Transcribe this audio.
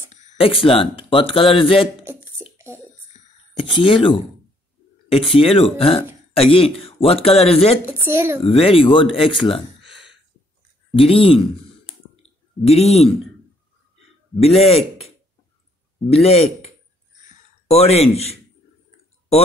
Excellent. What color is it? It's yellow. It's yellow. Huh? Again, what color is it? It's yellow. Very good. Excellent. Green. Green. Black. Black. Orange.